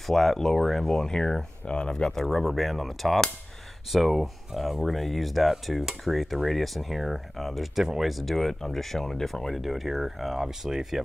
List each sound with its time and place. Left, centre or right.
0.1 s speech: centre
2.1 s speech: centre